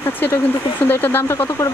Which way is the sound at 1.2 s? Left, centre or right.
Left.